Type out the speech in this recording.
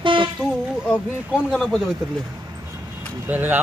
तो तू अभी कौन गाना बजबैत रहले? बेलगाम।